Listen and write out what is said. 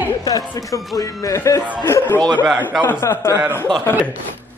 That's a complete miss. Wow. Roll it back. That was dead on.